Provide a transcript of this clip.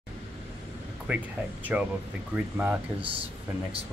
A quick hack job of the grid markers for next